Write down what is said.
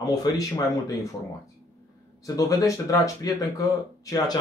Am oferit și mai multe informații. Se dovedește, dragi prieteni, că ceea ce